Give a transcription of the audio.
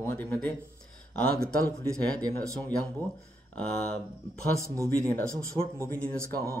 Demnade anga gital kulitaia, demna na·song iangbo, first movie ine na·song short movie nina skang